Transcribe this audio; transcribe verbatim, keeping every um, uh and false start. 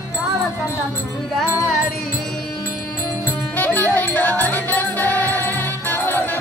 காவல் கண்டான் சுடுகாடி.